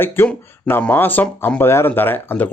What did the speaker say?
வரைக்கும் நான் மாதம் 50,000 தரேன். அந்த.